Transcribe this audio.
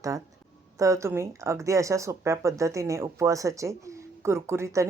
तर तुम्ही अगदी अशा सोप्या पद्धतीने उपवासाचे कुरकुरीत आणि